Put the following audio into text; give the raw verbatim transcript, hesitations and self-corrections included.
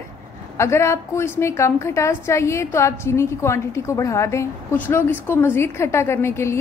अगर आपको इसमें कम खटास चाहिए तो आप चीनी की क्वांटिटी को बढ़ा दें। कुछ लोग इसको मज़ीद खट्टा करने के लिए।